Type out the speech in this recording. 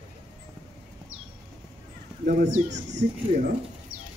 Number 6, Siklia.